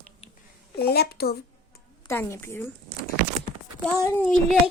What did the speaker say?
Laptop'tan yapıyorum. Yarın videoya.